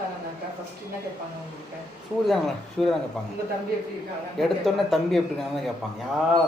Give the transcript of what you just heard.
First என்ன கேட்பாங்க உங்களுக்கு? சூர்யா தான், சூர்யா தான் கேட்பாங்க. உங்க தம்பி எப்படி இருக்காங்க? எடுத்தோடனே தம்பி எப்படி இருக்காங்கன்னு கேட்பாங்க. யாராக.